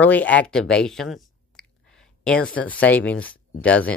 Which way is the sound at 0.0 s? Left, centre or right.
Centre.